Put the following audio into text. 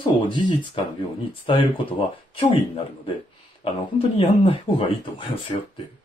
嘘を事実かのように伝えることは虚偽になるので、本当にやんない方がいいと思いますよっていう。